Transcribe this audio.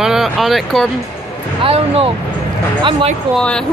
On it, Corbin? I don't know. I'm Michael on it.